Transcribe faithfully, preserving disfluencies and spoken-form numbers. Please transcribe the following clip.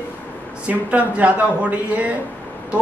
Symptoms ज़्यादा हो रही है।